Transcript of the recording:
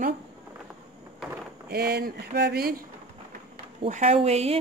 Axbaabi, waxaa weeye.